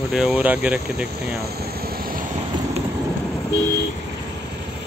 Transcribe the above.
थोड़े और आगे रख के देखते हैं यहाँ पे।